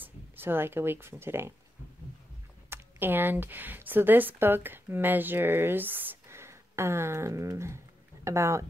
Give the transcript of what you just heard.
So like a week from today. And so this book measures about